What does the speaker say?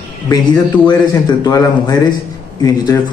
Bendita tú eres entre todas las mujeres y bendito es el fruto.